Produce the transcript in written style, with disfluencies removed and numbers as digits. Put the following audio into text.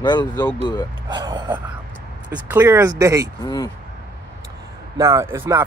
That is so good. It's clear as day. Now, it's not